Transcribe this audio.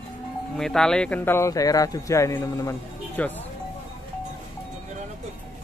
Metale kental daerah Jogja ini teman-teman. Jos.